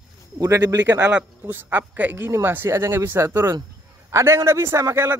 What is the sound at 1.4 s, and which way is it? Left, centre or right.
A man's voice, right.